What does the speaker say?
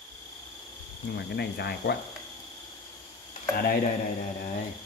Nhưng mà cái này dài quá. À đây đây đây đây đây.